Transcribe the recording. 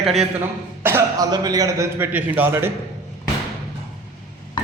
Cut చేస్తున్నాం. అల్లం వెల్లిగడ్డ దంచి పెట్టేసిండు ఆల్రెడీ.